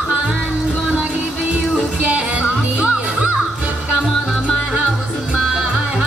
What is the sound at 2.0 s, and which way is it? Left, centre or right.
Music, right.